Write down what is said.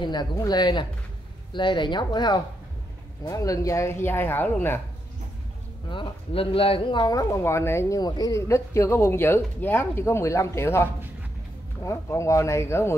Nè cũng lê nè, lê đầy nhóc phải không? Đó, lưng dai hở luôn nè. Đó, lưng lê cũng ngon lắm con bò này, nhưng mà cái đít chưa có bung dữ, giá chỉ có 15 triệu thôi. Đó, con bò này cỡ.